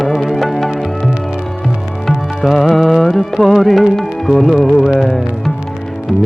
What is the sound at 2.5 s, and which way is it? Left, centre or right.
Music, centre.